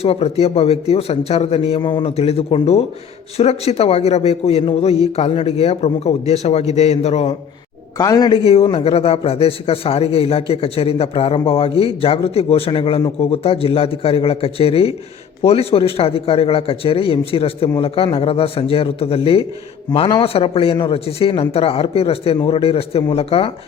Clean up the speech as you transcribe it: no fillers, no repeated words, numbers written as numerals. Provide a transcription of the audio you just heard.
ಪ್ರತಿಯೊಬ್ಬ ವ್ಯಕ್ತಿಯು ಸಂಚಾರದ ನಿಯಮವನ್ನು ತಿಳಿದುಕೊಂಡು ಸುರಕ್ಷಿತವಾಗಿರಬೇಕು ಎನ್ನುವುದು ಈ ಕಾಲ್ನಡಿಗೆಯ ಪ್ರಮುಖ ಉದ್ದೇಶವಾಗಿದೆ ಎಂದರು. ಕಾಲ್ನಡಿಗೆಯು ನಗರದ ಪ್ರಾದೇಶಿಕ ಸಾರಿಗೆ ಇಲಾಖೆ ಕಚೇರಿಯಿಂದ ಪ್ರಾರಂಭವಾಗಿ ಜಾಗೃತಿ ಘೋಷಣೆಗಳನ್ನು ಕೂಗುತ್ತಾ ಜಿಲ್ಲಾಧಿಕಾರಿಗಳ ಕಚೇರಿ, ಪೊಲೀಸ್ ವರಿಷ್ಠಾಧಿಕಾರಿಗಳ ಕಚೇರಿ, ಎಂಸಿ ರಸ್ತೆ ಮೂಲಕ ನಗರದ ಸಂಜಯ ವೃತ್ತದಲ್ಲಿ ಮಾನವ ಸರಪಳಿಯನ್ನು ರಚಿಸಿ ನಂತರ ಆರ್ಪಿ ರಸ್ತೆ, 100 ಅಡಿ ರಸ್ತೆ ಮೂಲಕ.